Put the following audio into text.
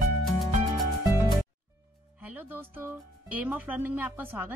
Hello दोस्तों, M of learning में आपका स्वागत।